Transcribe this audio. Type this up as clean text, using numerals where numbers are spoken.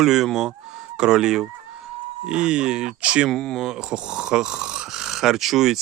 Кролів і чим харчується.